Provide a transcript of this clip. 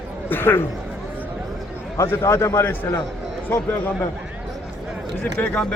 Hazreti Adem Aleyhisselam son peygamber. Bizim peygamber.